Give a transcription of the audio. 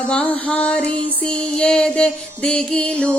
ಹಾರಿಸಿ ಎದೆ ದಿಗಿಲು.